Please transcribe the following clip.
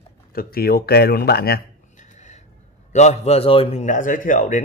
Cực kỳ ok luôn các bạn nha. Rồi, vừa rồi mình đã giới thiệu đến.